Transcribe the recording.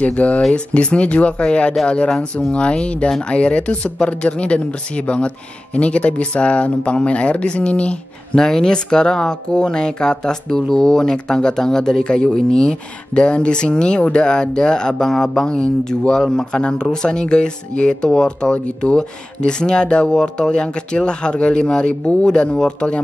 Ya guys. Di sini juga kayak ada aliran sungai dan airnya tuh super jernih dan bersih banget. Ini kita bisa numpang main air di sini nih. Nah, ini sekarang aku naik ke atas dulu, naik tangga-tangga dari kayu ini. Dan di sini udah ada abang-abang yang jual makanan rusa nih guys, yaitu wortel gitu. Di sini ada wortel yang kecil harga 5.000 dan wortel yang